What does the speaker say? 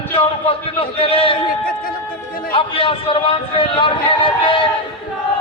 मंचावर उपस्थित असलेले आपल्या सर्वांचे लाडके नेते.